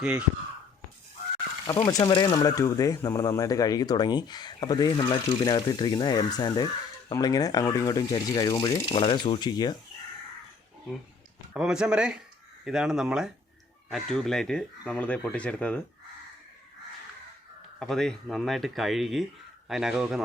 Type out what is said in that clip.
Okay, അപ്പോൾ മച്ചാൻ വരെ നമ്മളെ ട്യൂബ് ദേ നമ്മൾ നന്നായിട്ട് കഴുകി തുടങ്ങി. അപ്പോൾ ദേ നമ്മളെ ട്യൂബിനകത്ത് ഇട്ടിരിക്കുന്ന എംസാൻഡ് നമ്മളിങ്ങനെ അങ്ങോട്ടും ഇങ്ങോട്ടും ചരിച്ച് കഴുകുമ്പോൾ വളരെ സൂക്ഷിക്കുക. അപ്പോൾ മച്ചാൻ വരെ ഇതാണ് നമ്മളെ ആ ട്യൂബ് ലൈറ്റ് നമ്മളിത് പൊട്ടിച്ചെടുത്തത്. അപ്പോൾ ദേ നന്നായിട്ട് കഴുകി അതിനകമൊക്കെ.